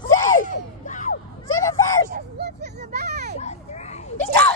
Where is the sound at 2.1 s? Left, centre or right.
Right.